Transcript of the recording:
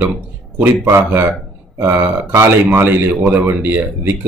குறிப்பாக காலை மாலையிலே ஓத வேண்டிய திக்ர்.